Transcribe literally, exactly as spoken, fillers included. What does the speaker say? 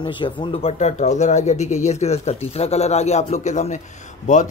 Chiffon दुपट्टा, trouser आ गया, ठीक है। ये इसके साथ इसका तीसरा कलर आ गया आप लोग के सामने, बहुत।